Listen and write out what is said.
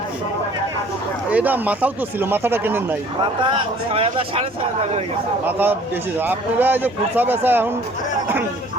এটা মাথাও তো ছিল, মাথাটা কেনেন নাই? মাথা 6,000 6,500 হয়ে গেছে। মাথা বেশি। আপনারা এই যে খুচরা বেচা এখন।